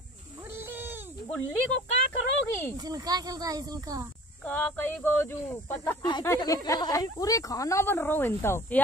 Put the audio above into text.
गुल्ली। गुल्ली को का करोगी? इसमें का खेल रहा है इसका? का कही गोजू पता नहीं। पूरे खाना बन रहो इन तो।